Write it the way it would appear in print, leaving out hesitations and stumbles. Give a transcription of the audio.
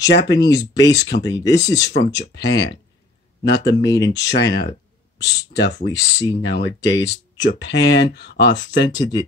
Japanese-based company. This is from Japan, not the made in China stuff we see nowadays. Japan authentic.